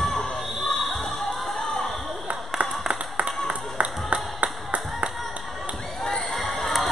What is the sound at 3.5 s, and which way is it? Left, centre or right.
Music, right.